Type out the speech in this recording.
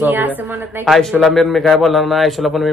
मी असं म्हणत नाही. आयुष्याला मी काय बोलणार ना, आयुष्याला पण मी.